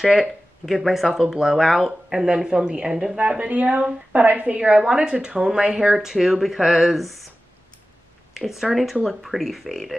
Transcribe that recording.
It, give myself a blowout, and then film the end of that video. But I figure I wanted to tone my hair too because it's starting to look pretty faded.